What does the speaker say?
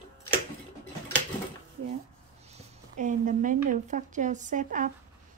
Yeah. And the manufacturer set up.